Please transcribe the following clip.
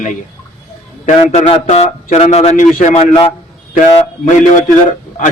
नाहीये. त्यानंतर आता चरणदादांनी विषय मांडला, त्या महिलेवरती जर.